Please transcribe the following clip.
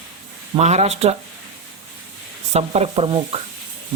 महाराष्ट्र संपर्क प्रमुख.